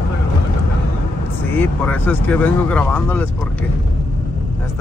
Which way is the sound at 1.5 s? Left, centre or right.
Centre.